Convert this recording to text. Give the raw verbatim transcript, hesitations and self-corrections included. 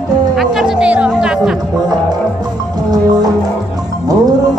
ಅಕ್ಕರ ಜೊತೆ ಇರೋ ಅಕ್ಕ ಅಕ್ಕ. ಮೂರು.